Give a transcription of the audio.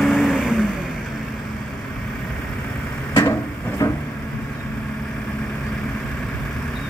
(no speech)